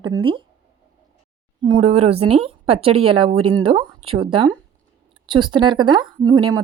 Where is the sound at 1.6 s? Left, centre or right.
Right.